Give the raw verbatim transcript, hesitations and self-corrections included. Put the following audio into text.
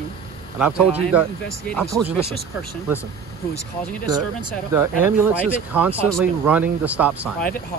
And I've told you that. I've told you, listen, person listen. Who is causing a disturbance at a the ambulance is constantly hospital. Running the stop sign. Private hospital.